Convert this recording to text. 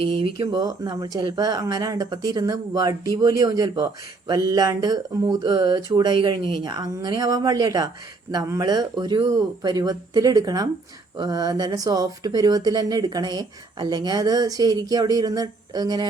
വേവിക്കുമ്പോൾ നമ്മൾ ചിലപ്പോൾ അങ്ങനെ അടുപ്പത്തിരുന്ന് വടി പോലെയാവും ചിലപ്പോൾ, വല്ലാണ്ട് ചൂടായി കഴിഞ്ഞ് കഴിഞ്ഞാൽ. അങ്ങനെ ആവാൻ പാടില്ല കേട്ടോ. നമ്മൾ ഒരു പരുവത്തിലെടുക്കണം, എന്താണ് സോഫ്റ്റ് പരുവത്തിൽ തന്നെ എടുക്കണേ. അല്ലെങ്കിൽ അത് ശരിക്കും അവിടെ ഇരുന്ന് ഇങ്ങനെ.